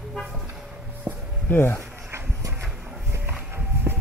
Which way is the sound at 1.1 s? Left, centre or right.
Right.